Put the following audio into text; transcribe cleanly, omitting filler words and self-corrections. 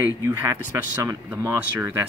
You have to special summon the monster that